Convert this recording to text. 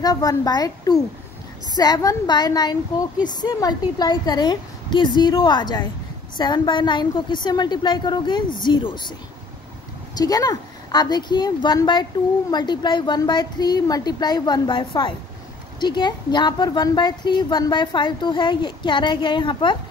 1/2। 7/9 को किससे मल्टीप्लाई करें कि 0 आ जाए? 7/9 को किससे मल्टीप्लाई करोगे? 0 से, ठीक है ना। आप देखिए 1/2 मल्टीप्लाई 1/3 मल्टीप्लाई 1/5, ठीक है। यहाँ पर 1/3 1/5 तो है, ये क्या रह गया यहाँ पर?